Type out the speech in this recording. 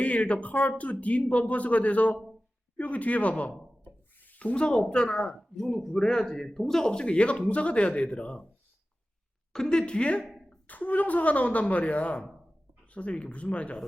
The car to Dean Bumpers가 돼서 여기 뒤에 봐봐. 동사가 없잖아. 이 정도 구별해야지. 동사가 없으니까 얘가 동사가 돼야 돼, 얘들아. 근데 뒤에 to부정사가 나온단 말이야. 선생님, 이게 무슨 말인지 알아?